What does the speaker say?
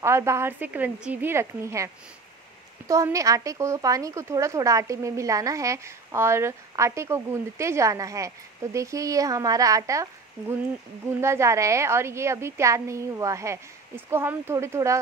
और बाहर से क्रंची भी रखनी है। तो हमने आटे को, पानी को थोड़ा थोड़ा आटे में मिलाना है और आटे को गूंदते जाना है। तो देखिए ये हमारा आटा गूंदा जा रहा है और ये अभी तैयार नहीं हुआ है। इसको हम थोड़ी थोड़ा।